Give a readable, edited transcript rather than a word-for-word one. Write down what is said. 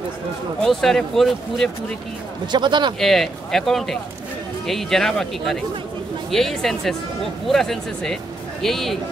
बहुत सारे पूरे पूरे पूरे की अकाउंट है, यही जनाबा की करे, यही सेंसस, वो पूरा सेंसस है यही।